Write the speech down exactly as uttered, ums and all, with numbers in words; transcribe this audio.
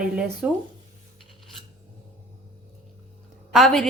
લેશું. આવી.